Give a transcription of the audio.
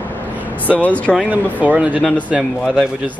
So I was trying them before and I didn't understand why they were just